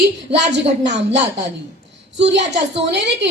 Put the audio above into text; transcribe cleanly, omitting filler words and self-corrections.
राज्यघटना अंमलात आली. सूर्याच्या सोनेरी.